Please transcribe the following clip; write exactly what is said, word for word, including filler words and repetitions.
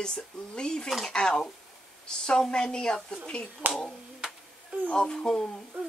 Is leaving out so many of the people of whom.